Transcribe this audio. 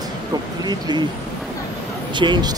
Completely changed.